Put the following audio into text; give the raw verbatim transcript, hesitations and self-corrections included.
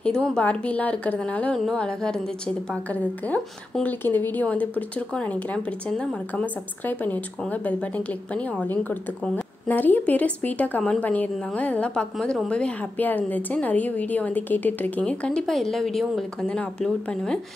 இதுவும் பார்பிலாம் இருக்கிறதுனால இன்னும் அழகாக இருந்துச்சு இது பார்க்குறதுக்கு. உங்களுக்கு இந்த வீடியோ வந்து பிடிச்சிருக்கும்னு நினைக்கிறேன். பிடிச்சிருந்தா மறக்காமல் சப்ஸ்கிரைப் பண்ணி வச்சுக்கோங்க. Bell button click பண்ணி ஆலிங் கொடுத்துக்கோங்க. நிறைய பேர் ஸ்வீட்டாக கமெண்ட் பண்ணியிருந்தாங்க. அதெல்லாம் பார்க்கும்போது ரொம்பவே ஹாப்பியாக இருந்துச்சு. நிறைய வீடியோ வந்து கேட்டுட்ருக்கீங்க. கண்டிப்பாக எல்லா வீடியோ உங்களுக்கு வந்து நான் அப்லோட் பண்ணுவேன்.